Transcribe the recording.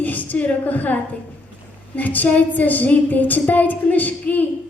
Щиро кохати, навчаються жити, читають книжки.